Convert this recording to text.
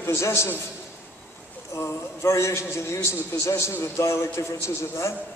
Possessive variations in the use of the possessive and dialect differences in that.